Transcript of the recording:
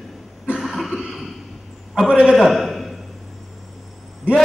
Apa dia kata? Dia